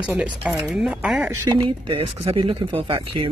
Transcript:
On its own. I actually need this because I've been looking for a vacuum.